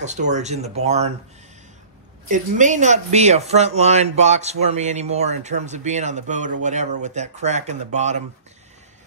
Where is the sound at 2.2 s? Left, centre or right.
Right.